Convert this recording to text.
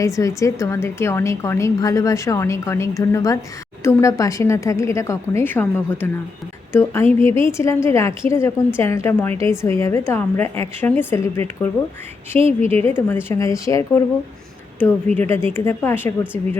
হয়েছে। তোমাদেরকে অনেক অনেক ভালোবাসা, অনেক অনেক ধন্যবাদ। তোমরা পাশে না থাকলে এটা কখনোই সম্ভব হতো না। তো আমি ভেবেইছিলাম যে রাখিরও যখন চ্যানেলটা মনিটাইজ হয়ে যাবে তো আমরা একসঙ্গে সেলিব্রেট করব, সেই ভিডিওটাই তোমাদের সঙ্গে আজ শেয়ার করব। তো ভিডিওটা দেখতে থাকো, আশা করছি ভিডিও।